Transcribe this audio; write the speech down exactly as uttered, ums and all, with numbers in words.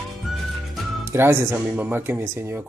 Gracias a mi mamá que me enseñó a